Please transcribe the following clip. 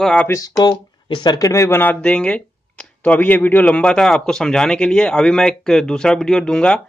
आप इसको इस सर्किट में भी बना देंगे। तो अभी ये वीडियो लंबा था आपको समझाने के लिए, अभी मैं एक दूसरा वीडियो दूंगा।